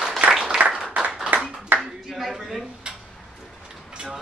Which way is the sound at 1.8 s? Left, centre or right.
Centre.